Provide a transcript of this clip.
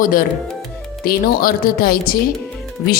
તેનો અર્થ થાય છે.